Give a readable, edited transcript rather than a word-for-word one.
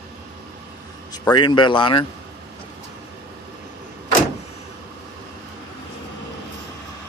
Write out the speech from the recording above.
Spraying bed liner.